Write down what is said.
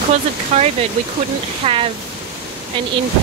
Because of COVID, we couldn't have an in